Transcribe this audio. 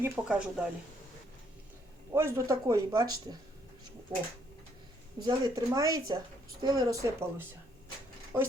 І покажу далі. Ось до такої, бачите? О, взяли, тримається, пустили, розсипалося. Ось.